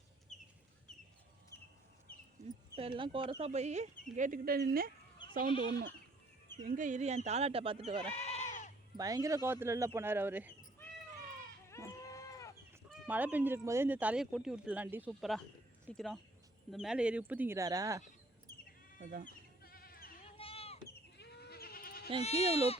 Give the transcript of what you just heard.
இப்போ எல்லாம் கோரஸாக போய் கேட்டுக்கிட்டே நின்று சவுண்டு ஒன்றும். எங்கே இரு, என் தாலாட்டை பார்த்துட்டு வரேன். பயங்கர கோவத்தில் உள்ள போனார் அவர். மழை பெஞ்சிருக்கும் போதே இந்த தலையை கூட்டி விட்டுலாண்டி சூப்பராக. சீக்கிரம் இந்த மேலே ஏறி உப்பு திங்கிறாரா? அதான் என் கீழே உள்ள உப்பு.